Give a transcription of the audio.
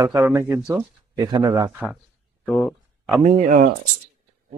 কারণে কিন্তু এখানে রাখা। তো আমি।